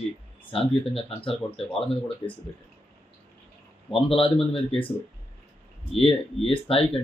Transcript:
శాంతియుతంగా కంచాలు కొడితే వాళ్ళ మీద కూడా కేసులు పెట్టారు. వందలాది మంది మీద కేసులు. ఏ ఏ స్థాయికి.